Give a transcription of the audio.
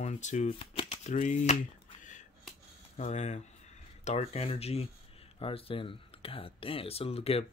1, 2, 3. Oh yeah. Dark Energy. Alright then. God damn, it's a little get.